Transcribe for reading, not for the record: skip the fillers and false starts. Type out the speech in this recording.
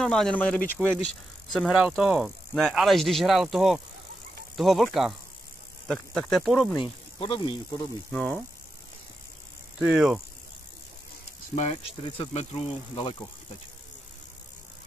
Normálně rybičku, jak když jsem hrál toho, ne, ale když hrál toho vlka, tak to je podobný. Podobný, podobný. No. Ty jo. Jsme 40 metrů daleko teď.